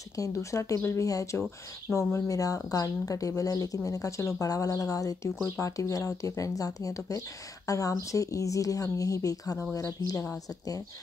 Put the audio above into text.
सकें। दूसरा टेबल भी है जो नॉर्मल मेरा गार्डन का टेबल है, लेकिन मैंने कहा चलो बड़ा वाला लगा देती हूँ, कोई पार्टी वगैरह होती है, फ्रेंड्स आती हैं तो फिर आराम से ईजीली हम यहीं पे खाना वगैरह भी लगा सकते हैं।